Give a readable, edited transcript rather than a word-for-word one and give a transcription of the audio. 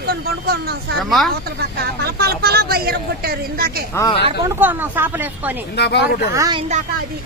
పండుకున్నాం sir, అవతల పక్క పల పల పల పోయి ఇరగొట్టారు ఇందాకే. పండుకున్నాం చేపలు వేసుకొని ఇందాక అది.